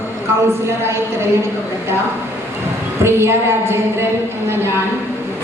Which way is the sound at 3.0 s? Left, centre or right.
Right.